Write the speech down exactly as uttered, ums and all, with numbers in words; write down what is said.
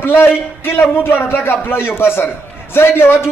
Apply, kila mtu anataka apply hiyo bursary. Zaidi ya watu.